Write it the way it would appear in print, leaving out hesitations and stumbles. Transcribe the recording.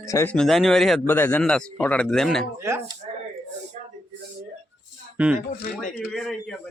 26મી જાન્યુઆરી છે, બધા ઝંડા ચોંટાડી દીધા એમને.